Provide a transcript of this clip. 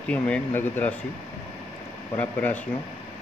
में नगद राशि, प्राप्य राशियों।